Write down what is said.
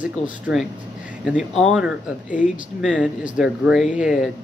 Physical strength, and the honor of aged men is their gray head.